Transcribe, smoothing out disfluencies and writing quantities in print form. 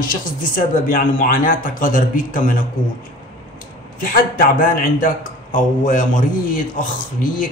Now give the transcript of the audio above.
الشخص دي سبب يعني معاناتك، غدر بيك كما نقول. في حد تعبان عندك أو مريض، اخ ليك.